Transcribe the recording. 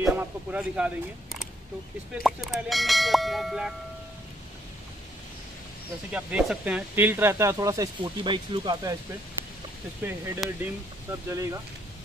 हम आपको पूरा दिखा देंगे। तो इस पर सबसे पहले हमने किया स्मोक ब्लैक, जैसे कि आप देख सकते हैं टिल्ट रहता है, थोड़ा सा sporty bikes look आता है इस पर। इस पर हेडर डिम सब जलेगा।